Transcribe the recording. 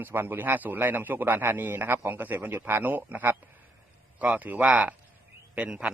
สุพรรณบุรี 50 ไร่นำโชคอุดรธานีนะครับของเกษตรวันหยุดพานุนะครับ ก็ถือว่า เป็นพัน